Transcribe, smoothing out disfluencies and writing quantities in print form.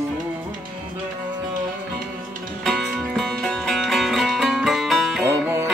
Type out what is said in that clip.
Aman.